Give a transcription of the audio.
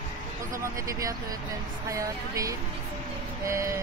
O zaman edebiyat öğretmenimiz Hayati Bey'in.